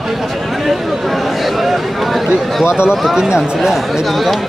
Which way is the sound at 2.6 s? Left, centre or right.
Right.